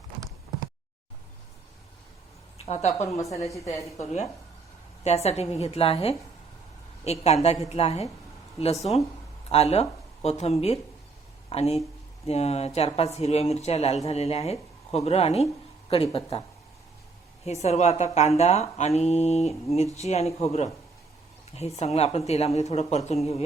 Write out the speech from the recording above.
आता आपण मसाल्याची तयारी करूया. त्यासाठी मी घेतला आहे एक कांदा घेतला आहे, लसूण, आलं, कोथिंबीर आणि 4-5 हिरव्या मिरच्या लाल झालेल्या आहेत, खोबरं आणि कढीपत्ता. हे सर्व आता कांदा आणि मिरची आणि खोबरं हे चांगलं आपण तेलामध्ये थोडं परतून घेऊया.